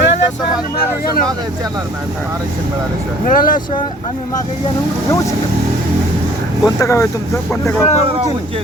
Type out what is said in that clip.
मागे येणार नाही, आरक्षण मिळाल्याशिवाय. मिळाल्याशिवाय आम्ही मागे येऊ शकत नाही. कोणतं गाव आहे तुमचं? कोणत्या गाव? उज्जैनी.